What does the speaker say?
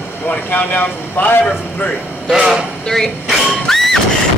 You want to count down from 5 or from 3? 3. 3.